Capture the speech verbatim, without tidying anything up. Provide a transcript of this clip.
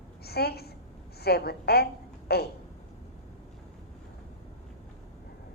six, seven and eight.